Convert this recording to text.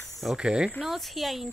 Okay. Not here in